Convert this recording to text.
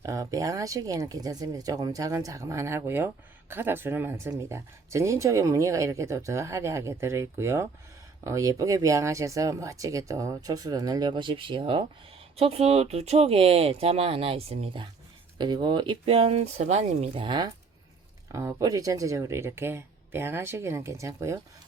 배양하시기에는 괜찮습니다. 조금 작은 자그만하고요. 가닥수는 많습니다. 전진촉의 무늬가 이렇게 또 더 화려하게 들어있고요. 예쁘게 배양하셔서 멋지게 또 촉수도 늘려보십시오. 촉수 두 촉에 자마 하나 있습니다. 그리고 입변 서반입니다. 뿌리 전체적으로 이렇게 배양하시기는 괜찮고요.